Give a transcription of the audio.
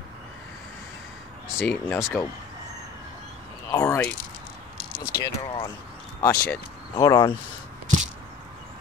See, no scope. Alright, let's get her on. Oh shit, hold on.